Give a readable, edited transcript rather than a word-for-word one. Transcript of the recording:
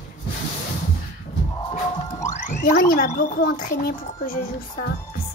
Liron, il m'a beaucoup entraîné pour que je joue ça.